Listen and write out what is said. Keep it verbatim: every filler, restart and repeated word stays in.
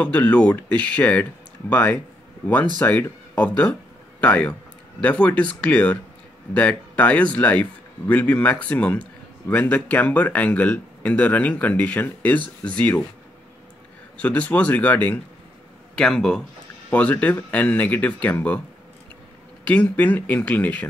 Of the load is shared by one side of the tire. Therefore, it is clear that tire's life will be maximum when the camber angle in the running condition is zero. So this was regarding camber, positive and negative camber. Kingpin inclination.